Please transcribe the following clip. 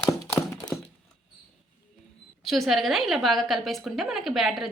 చూసారు కదా, ఇలా బాగా కలిపేసుకుంటే మనకి బ్యాటర్.